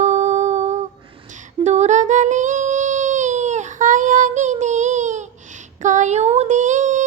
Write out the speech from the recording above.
ದೂರದಲ್ಲಿ ಹಾಯಾಗಿದೆ ಕಾಯುವುದೇ.